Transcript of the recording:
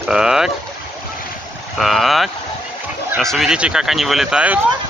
Так. Так. Сейчас увидите, как они вылетают.